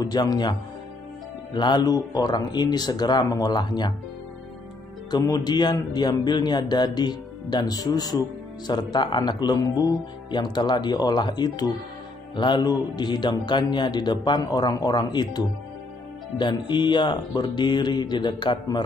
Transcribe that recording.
Bujangnya. Lalu orang ini segera mengolahnya. Kemudian diambilnya dadih dan susu serta anak lembu yang telah diolah itu, lalu dihidangkannya di depan orang-orang itu. Dan ia berdiri di dekat mereka.